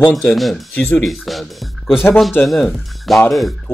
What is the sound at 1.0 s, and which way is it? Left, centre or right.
Speech, centre.